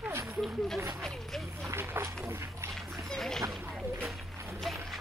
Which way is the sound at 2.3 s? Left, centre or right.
Right.